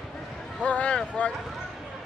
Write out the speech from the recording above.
Per half, right?